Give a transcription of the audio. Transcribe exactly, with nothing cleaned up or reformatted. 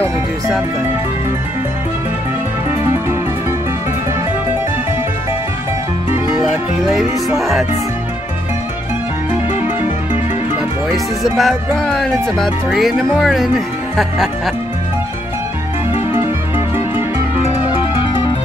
To do something. Lucky Lady Slots. My voice is about gone. It's about three in the morning.